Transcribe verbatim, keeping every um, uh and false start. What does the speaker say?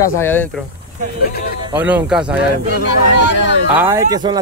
Casa allá adentro. ¿O no, en casa allá adentro? Ay, que son las